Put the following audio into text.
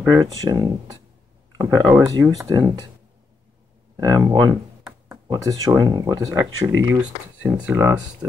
Amperage and ampere hours used, and one what is showing what is actually used since the last